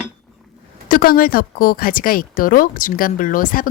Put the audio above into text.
뚜껑을 덮고 가지가 익도록 중간불로 4분.